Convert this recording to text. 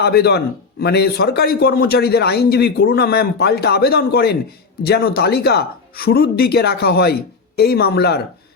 আবেদন, মানে সরকারি কর্মচারীদের আইনজীবী করুণা ম্যাম পাল্টা আবেদন করেন যেন তালিকা শুরুর দিকে রাখা হয় এই মামলার।